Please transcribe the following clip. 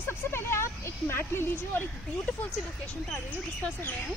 सबसे पहले आप एक मैट ले लीजिए और एक ब्यूटीफुल सी लोकेशन पर आ जाइए जिस तरह से मैं हूँ।